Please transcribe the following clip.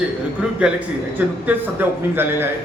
Recruit Galaxy याचे नुकतेच सध्या ओपनिंग झालेले आहे.